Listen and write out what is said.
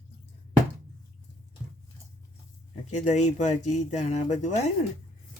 કે દહીં, ભાજી, ધાણા બધું આવ્યું ને.